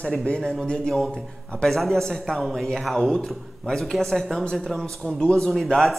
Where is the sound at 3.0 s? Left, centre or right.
Centre.